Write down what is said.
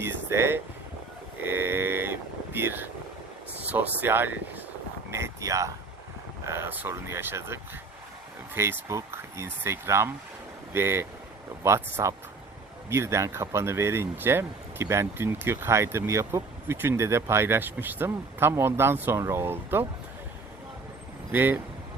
Biz de bir sosyal medya sorunu yaşadık. Facebook, Instagram ve WhatsApp birden kapanıverince, ki ben dünkü kaydımı yapıp üçünde de paylaşmıştım. Tam ondan sonra oldu. Ve